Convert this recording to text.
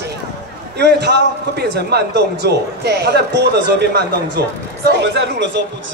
因为它会变成慢动作，对，它在播的时候变慢动作，那我们在录的时候不知。